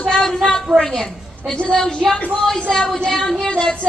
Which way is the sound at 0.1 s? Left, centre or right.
Centre.